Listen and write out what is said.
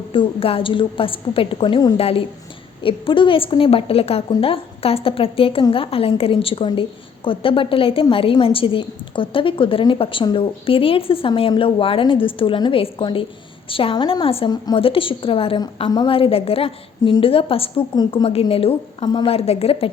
గాజులు, పసుపు పెట్టుకొని ఉండాలి. ఎప్పుడూ వేసుకునే బట్టలు కాకుండా కాస్త ప్రత్యేకంగా అలంకరించుకోండి. కొత్త బట్టలు అయితే మరీ మంచిది. కొత్తవి కుదరని పక్షంలో పీరియడ్స్ సమయంలో వాడని దుస్తులను వేసుకోండి. శ్రావణ మాసం మొదటి శుక్రవారం అమ్మవారి దగ్గర నిండుగా పసుపు కుంకుమ గిన్నెలు అమ్మవారి దగ్గర పెట్టాలి.